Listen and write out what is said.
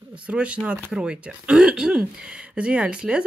Срочно откройте. Reals Leather.